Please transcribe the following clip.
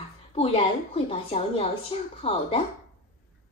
不然会把小鸟吓跑的。